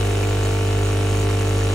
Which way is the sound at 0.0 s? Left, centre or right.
Centre.